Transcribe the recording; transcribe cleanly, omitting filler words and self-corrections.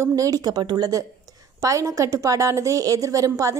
நீடிக்கப்பட்டுள்ளது. பயண கட்டுப்பாடானது எதிர்வரும்.